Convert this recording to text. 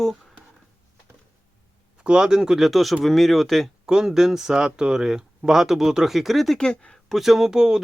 Вкладинку для того, щоб вимірювати конденсатори. Багато було трохи критики по цьому поводу.